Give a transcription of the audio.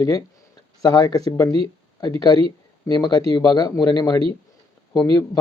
ಸಹಾಯಕ ಸಿಬ್ಬಂದಿ ಅಧಿಕಾರಿ ನೇಮಕಾತಿ ವಿಭಾಗ, ಮೂರನೇ ಮಹಡಿ, ಹೋಮಿ.